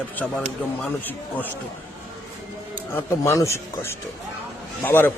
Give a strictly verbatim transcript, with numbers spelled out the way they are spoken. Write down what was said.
ব্যবসা বাণিজ্য, মানসিক কষ্ট, আমার তো মানসিক কষ্ট। বাবারে।